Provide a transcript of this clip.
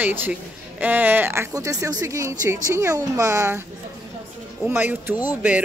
Gente, aconteceu o seguinte, tinha uma youtuber.